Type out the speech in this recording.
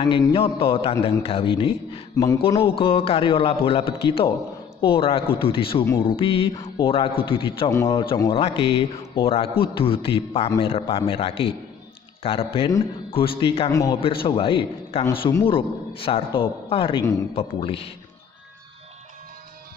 Nanging nyata tandang gawene, mengkono uga karya laba-labet kita ora kudu disumurupi, ora kudu dicongol-congolake, ora kudu dipamer-pamerake. Karben Gusti Kang Maha Pirsa wae kang sumurup sarta paring pepulih.